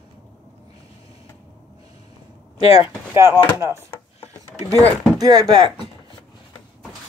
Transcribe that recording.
There, got it long enough. Be right back.